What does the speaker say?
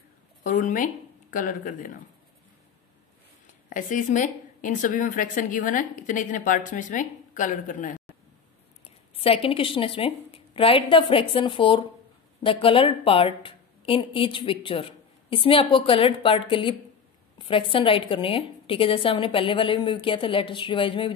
और उनमें कलर कर देना। ऐसे इसमें इन सभी में फ्रैक्शन गिवन है, इतने इतने पार्ट्स में इसमें कलर करना है। सेकंड क्वेश्चन इसमें write the fraction for the coloured part in each picture. इसमें आपको कलर्ड पार्ट के लिए फ्रैक्शन राइट करनी है, ठीक है, जैसे हमने पहले वाले में भी किया था, लेटेस्ट रिवाइज में भी।